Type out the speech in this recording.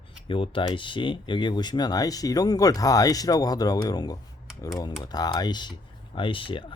요것도 IC. 여기에 보시면 IC 이런 걸 다 IC라고 하더라고요. 이런 거 다 IC, IC.